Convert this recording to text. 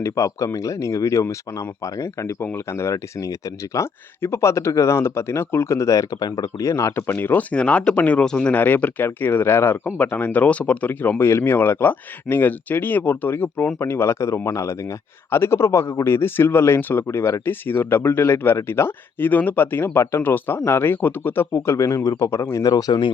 கண்டிப்பாக அப்கமிங்கில் நீங்கள் video miss பண்ணாமல் பாருங்கள். கண்டிப்பாக உங்களுக்கு அந்த வெரைட்டிஸ் நீங்கள் தெரிஞ்சுக்கலாம். இப்போ பார்த்துட்டு இருக்கிறதா வந்து பார்த்தீங்கன்னா குல்கந்து தயாரிக்க பயன்படக்கூடிய நாட்டு பன்னீர் ரோஸ். இந்த நாட்டு பன்னீர் ரோஸ் வந்து நிறைய பேர் கிடைக்கிறது ரேராக இருக்கும். பட் ஆனால் இந்த ரோஸை பொறுத்த வரைக்கும் ரொம்ப எளிமையாக வளர்க்கலாம். நீங்கள் செடியை பொறுத்த வரைக்கும் ப்ரோன் பண்ணி வளர்க்குறது ரொம்ப நல்லதுங்க. அதுக்கப்புறம் பார்க்கக்கூடியது சில்வர் லைன் சொல்லக்கூடிய வெரைட்டிஸ். இது ஒரு double delight variety தான். இது வந்து பார்த்தீங்கன்னா பட்டன் ரோஸ் தான். நிறைய கொத்து கொத்தா பூக்கள் வேணும்னு விருப்பப்படுறவங்க இந்த ரோஸை வந்து.